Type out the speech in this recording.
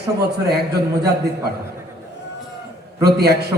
বছরে একজন মুজাদ্দিদ পাঠান, প্রতি 100।